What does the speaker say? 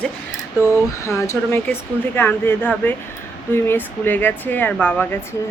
তো ছোটো মেয়েকে স্কুল থেকে আনতে যেতে হবে, দুই মেয়ে স্কুলে গেছে আর বাবা গেছে।